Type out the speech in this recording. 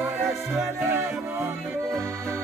Por eso el ego.